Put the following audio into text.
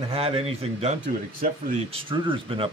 Had anything done to it except for the extruder's been